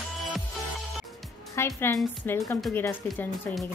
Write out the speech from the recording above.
Hi friends, welcome to Geetha's Kitchen. So இன்றைக்கி